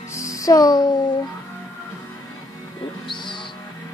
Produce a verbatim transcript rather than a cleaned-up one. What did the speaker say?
So, oops.